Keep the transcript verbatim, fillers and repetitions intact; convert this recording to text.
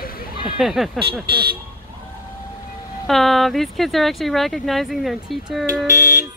Oh, these kids are actually recognizing their teachers.